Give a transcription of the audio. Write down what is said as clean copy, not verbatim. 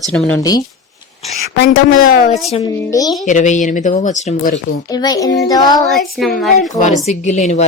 వచనం నుండి 19వ వచనం నుండి 28వ వచనం వరకు. 28వ వచనం వరకు. వారు సిగ్గులేని.